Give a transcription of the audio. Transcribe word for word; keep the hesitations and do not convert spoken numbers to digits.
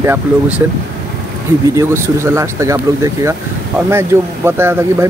आप लोगों से ये वीडियो को शुरू से लास्ट तक आप लोग देखिएगा। और मैं जो बताया था कि भाई।